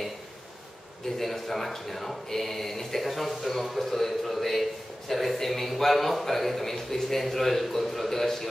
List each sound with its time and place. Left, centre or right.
1.2 s speech: centre